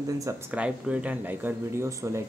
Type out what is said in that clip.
Then subscribe to it and like our video. So let